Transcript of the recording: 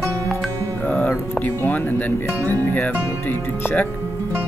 Rook to d1, and then we have rook to e2 check.